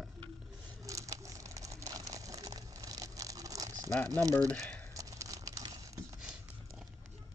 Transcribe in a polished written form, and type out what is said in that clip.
It's not numbered.